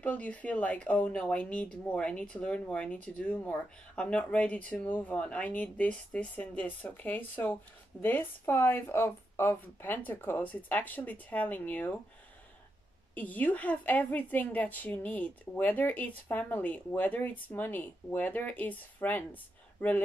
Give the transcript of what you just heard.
You feel like, oh no, I need more, I need to learn more, I need to do more, I'm not ready to move on, I need this, this, and this. Okay, so this Five of Pentacles, it's actually telling you, you have everything that you need, whether it's family, whether it's money, whether it's friends,